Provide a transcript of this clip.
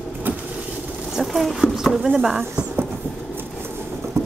It's okay, I'm just moving the box.